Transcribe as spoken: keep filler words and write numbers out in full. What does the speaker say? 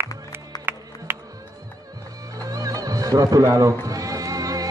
Gratulálok!